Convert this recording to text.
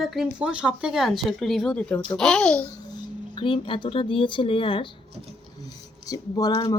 Cream কোন shop থেকে আনছো, একটু রিভিউ দিতে হতো গো। ক্রিম এতটা দিয়েছে লেয়ার যে বলার মতো।